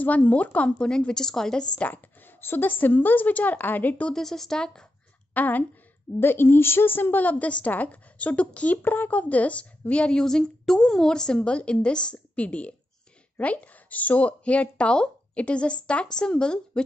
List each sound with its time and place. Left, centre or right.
0.0 s speech: left; by 1.7 s centre
1.8 s a woman's voice: left
4.1 s speech: centre
5.3 s speech: left
6.1 s speech: left
8.8 s speech: left; by 16.8 s centre